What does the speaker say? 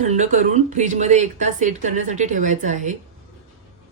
थंड करून फ्रीजमध्ये 1 तास सेट करण्यासाठी ठेवायचं आहे.